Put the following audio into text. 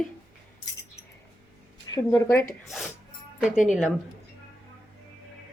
সুন্দর করে পেতে নিলাম।